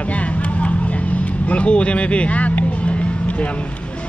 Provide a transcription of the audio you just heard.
จ้า มันคู่ใช่ไหมพี่ จ้าคู่ เตรียม